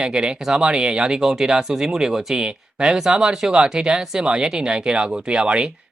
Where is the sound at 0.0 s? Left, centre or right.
Right.